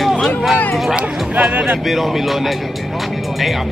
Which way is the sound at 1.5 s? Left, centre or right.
Right.